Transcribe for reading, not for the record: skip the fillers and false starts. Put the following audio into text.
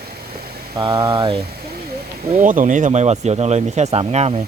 ไป โอ้ ตรงนี้ทำไมหวาดเสียวจังเลย มีแค่สามง่ามเอง